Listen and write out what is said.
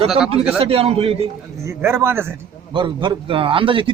रक्कम तुम्ही कशासाठी आणून ठेवली होती? घर बांधायसाठी. बरं, अंदाजे किती?